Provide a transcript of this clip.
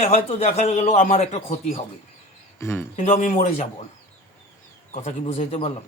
হয়তো দেখা গেল আমার একটা ক্ষতি হবে, কিন্তু আমি মরে যাব না। কথা কি বুঝাইতে পারলাম?